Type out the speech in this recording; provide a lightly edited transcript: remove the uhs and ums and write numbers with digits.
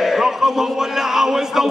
رقم هو اللي عاوزنا.